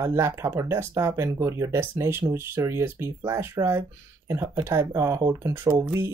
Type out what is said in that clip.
laptop or desktop and go to your destination, which is your USB flash drive, and type hold Control V.